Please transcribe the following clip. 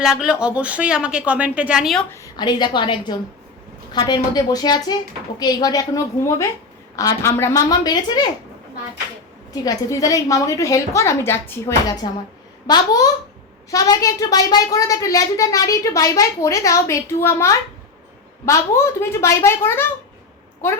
লাগলো অবশ্যই আমাকে কমেন্টে জানিও। আর এই দেখো আরেকজন খাটের মধ্যে বসে আছে, ওকে এই ঘরে এখনো ঘুমোবে। আর আমরা মাম্মাম বেড়েছে রে, ঠিক আছে, তুই তাহলে মামাকে একটু হেল্প কর, আমি যাচ্ছি, হয়ে গেছে আমার। বাবু সবাইকে একটু বাই বাই করে দাও, একটু লেজুটা নাড়িয়ে একটু বাই বাই করে দাও বেটু আমার। বাবু তুমি একটু বাই বাই করে দাও। করবে?